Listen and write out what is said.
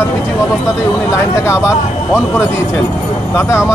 Pitching অবস্থাতেই উনি লাইনটাকে আবার অন করে দিয়েছেন। তাতে আমার।